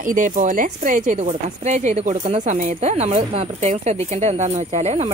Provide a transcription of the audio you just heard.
ഇതേപോലെ സ്പ്രേ ചെയ്ത് കൊടുക്കാം. സ്പ്രേ ചെയ്ത് കൊടുക്കുന്ന സമയത്ത് നമ്മൾ പ്രത്യേകം ശ്രദ്ധിക്കേണ്ടത് എന്താണെന്ന് വെച്ചാൽ നമ്മുടെ